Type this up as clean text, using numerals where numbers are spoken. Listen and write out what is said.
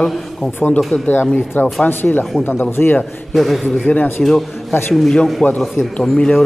Con fondos que ha administrado FAMSI, la Junta de Andalucía y otras instituciones, han sido casi 1.400.000 euros.